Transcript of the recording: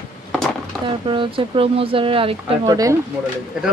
তারপরে হচ্ছে প্রমোজারের আরেকটা মডেল। এটা।